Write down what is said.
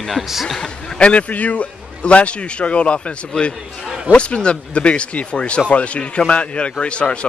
Nice. And then for you, last year you struggled offensively. What's been the biggest key for you so far this year? You come out and you had a great start so